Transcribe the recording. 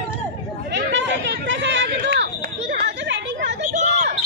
एक तास आहे, तू धावतो, बॅटिंग धावतो तू.